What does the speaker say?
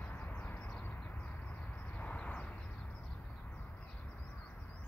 (no speech)